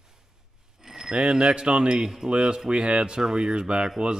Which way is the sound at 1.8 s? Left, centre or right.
Right.